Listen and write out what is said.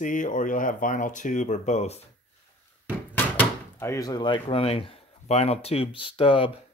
or you'll have vinyl tube or both. I usually like running vinyl tube stub.